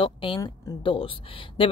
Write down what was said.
En dos.